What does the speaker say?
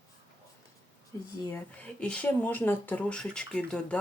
Є. І ще можна трошечки додати.